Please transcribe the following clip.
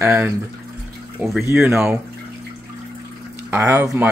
And over here now, I have my